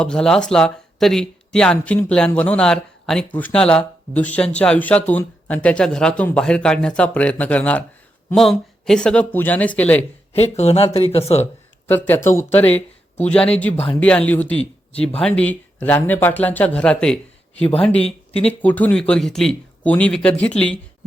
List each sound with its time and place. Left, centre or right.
0.0 s speech: centre
10.3 s speech: left
11.9 s speech: centre